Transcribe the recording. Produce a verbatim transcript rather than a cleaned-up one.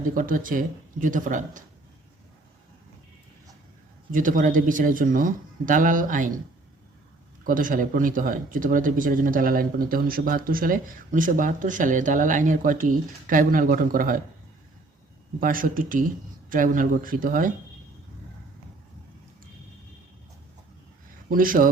অর্থ হচ্ছে যুদ্ধাপরাধ। যুদ্ধাপরাধের বিচারের জন্য দালাল আইন কত সালে প্রণীত হয়? যুদ্ধাপরাধের বিচারের জন্য দালাল আইন প্রণীত হয় উনিশশো বাহাত্তর সালে। উনিশশো বাহাত্তর সালে দালাল আইনের কয়টি ট্রাইব্যুনাল গঠন করা হয়? বাষট্টিটি ট্রাইব্যুনাল গঠিত হয়। উনিশশো।